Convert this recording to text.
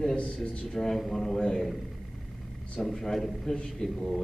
This is to drive one away. Some try to push people away.